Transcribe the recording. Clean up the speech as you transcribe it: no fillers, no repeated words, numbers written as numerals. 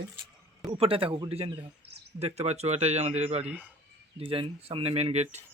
উপরটা দেখো, উপর ডিজাইনটা দেখো, দেখতে পাচ্ছ এটাই আমাদের বাড়ি ডিজাইন, সামনে মেন গেট।